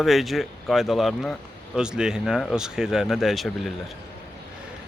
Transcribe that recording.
Vergi qaydalarını öz lehinə, öz xeyirlərinə dəyişə bilirlər.